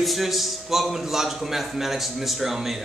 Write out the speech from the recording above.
Welcome to Logical Mathematics with Mr. Almeida.